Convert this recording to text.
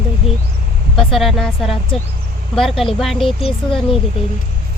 ही पसारा नासारा चट बारकाले भांडे ते सुद्धा नेले त्यांनी.